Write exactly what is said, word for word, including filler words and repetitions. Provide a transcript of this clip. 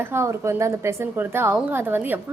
அவருக்கு வந்து அந்த ப்ரெசென்ட் கொடுத்து அவங்க அதை வந்து எவ்வளோ.